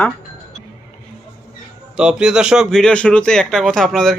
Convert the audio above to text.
তো প্রিয় দর্শক, ভিডিওর শুরুতে একটা কথা আপনাদেরকে